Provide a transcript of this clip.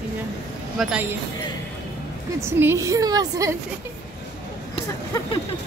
बताइए। कुछ नहीं, बस ऐसे।